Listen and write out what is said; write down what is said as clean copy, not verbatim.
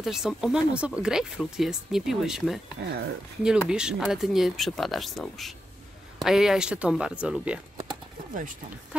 Też są. O mamo, zobacz, grapefruit jest, nie piłyśmy. Nie lubisz, ale ty nie przepadasz znowuż. A ja jeszcze tą bardzo lubię. Weź tam.